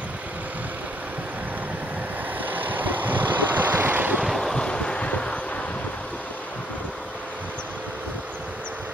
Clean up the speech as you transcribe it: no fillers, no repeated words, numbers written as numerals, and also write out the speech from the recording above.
(no speech)